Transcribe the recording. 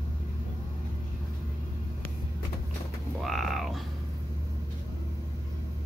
Wow.